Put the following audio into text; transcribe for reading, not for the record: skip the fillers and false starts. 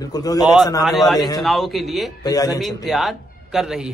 और आने वाले चुनावों के लिए जमीन तैयार कर रही है।